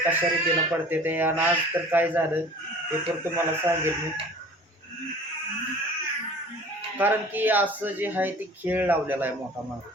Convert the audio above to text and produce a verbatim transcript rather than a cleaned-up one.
कशा रीतीनं पडते ते. आणि आज तर काय झालं ते पण तुम्हाला सांगेल मी, कारण की असं जे आहे ते खेळ लावलेला आहे मोठा मागं.